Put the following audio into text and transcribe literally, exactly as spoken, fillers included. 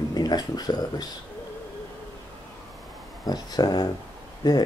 My national service. But uh, yeah.